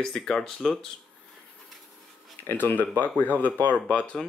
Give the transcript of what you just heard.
SD card slots, and on the back we have the power button.